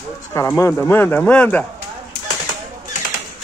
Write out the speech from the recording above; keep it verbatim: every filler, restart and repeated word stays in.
Os caras manda, manda, manda.